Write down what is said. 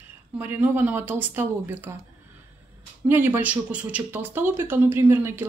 Маринованного толстолобика. У меня небольшой кусочек толстолобика, ну примерно